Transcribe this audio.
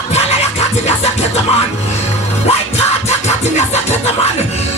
Phela egadini yaseGetsemane, wayithatha egadini yaseGetsemane.